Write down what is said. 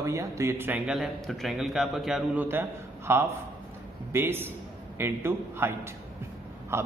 भैया? तो ये ट्रायंगल है, तो ट्रायंगल का आपका क्या रूल होता है? Half base into height. Half.